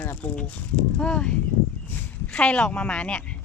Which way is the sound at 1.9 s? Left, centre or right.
Left.